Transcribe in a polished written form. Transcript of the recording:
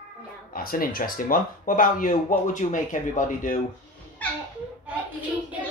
No. That's an interesting one. What about you? What would you make everybody do?